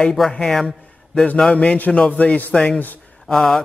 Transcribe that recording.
Abraham. There's no mention of these things.